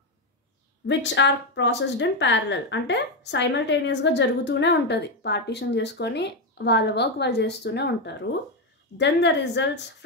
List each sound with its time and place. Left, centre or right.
0.8 s speech: left